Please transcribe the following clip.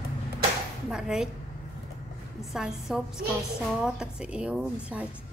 ម្រេចម្សៅស៊ុបស្ករសទឹកស៊ីអ៊ីវម្សៅ។